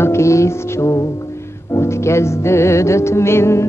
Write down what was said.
A kézcsók, ott kezdődött mind.